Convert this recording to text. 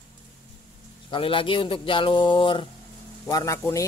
Sekali lagi untuk jalur warna kuning.